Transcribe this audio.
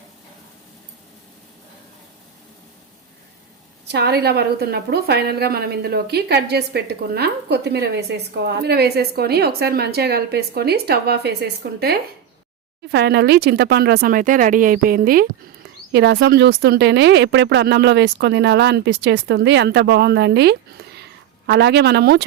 చారు ఇలా మరుగుతున్నప్పుడు ఫైనల్గా మనం ఇందులోకి కట్ చేసి పెట్టుకున్న కొత్తిమీర వేసేసుకోవాలి. కొత్తిమీర వేసేసుకొని ఒకసారి మంచిగా కలిపేసుకొని స్టవ్ ఆఫ్ వేసేసుకుంటే ఫైనల్లీ చింతపండు రసం అయితే రెడీ అయిపోయింది. ఈ రసం చూస్తుంటేనే ఎప్పుడెప్పుడు అన్నంలో వేసుకొని తినాలా అనిపిచ్చేస్తుంది, అంత బాగుందండి. అలాగే మనము